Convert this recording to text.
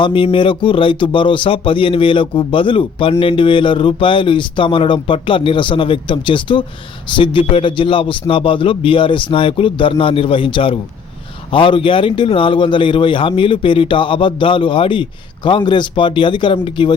హామీ మేరకు రైతు భరోసా 15,000కు బదులు 12,000 రూపాయలు ఇస్తామనడం పట్ల నిరసన వ్యక్తం చేస్తూ సిద్దిపేట జిల్లా హుస్నాబాద్లో బీఆర్ఎస్ నాయకులు ధర్నా నిర్వహించారు. 6 గ్యారెంటీలు 420 హామీలు పేరిట అబద్ధాలు ఆడి కాంగ్రెస్ పార్టీ అధికారానికి.